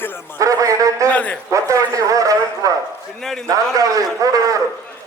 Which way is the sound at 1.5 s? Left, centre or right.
Right.